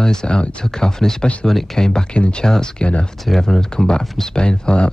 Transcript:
At how it took off, and especially when it came back in the charts again after everyone had come back from Spain. I thought that